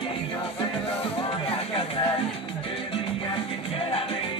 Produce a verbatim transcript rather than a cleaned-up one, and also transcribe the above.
Yo se lo voy a cantar. Que ría quien quiera reír.